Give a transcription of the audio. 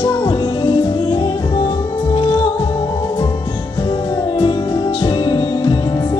离别后，何人去？